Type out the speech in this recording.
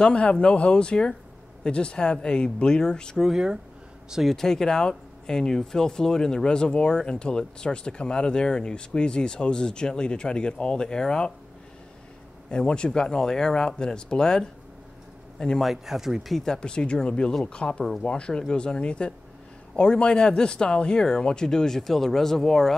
Some have no hose here. They just have a bleeder screw here. So you take it out and you fill fluid in the reservoir until it starts to come out of there, and you squeeze these hoses gently to try to get all the air out. And once you've gotten all the air out, then it's bled. And you might have to repeat that procedure, and there'll be a little copper washer that goes underneath it. Or you might have this style here, and what you do is you fill the reservoir